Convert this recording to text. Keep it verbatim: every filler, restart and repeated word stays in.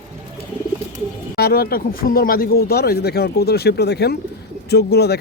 আরও একটা খুব সুন্দর মাদি কবুতর, এই যে দেখেন, কবুতরের শেপটা দেখেন, চোখগুলো দেখেন।